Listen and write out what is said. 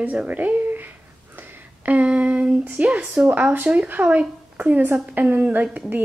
Is over there. And yeah, so I'll show you how I clean this up and then like the